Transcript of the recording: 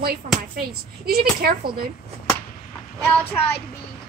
Away from my face. You should be careful, dude. Yeah, I'll try to be.